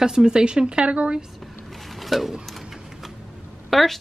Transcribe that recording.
Customization categories. So first